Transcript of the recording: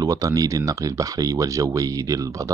الوطني للنقل البحري والجوي للبضائع.